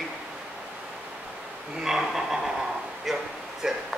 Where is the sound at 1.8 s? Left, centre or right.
Centre.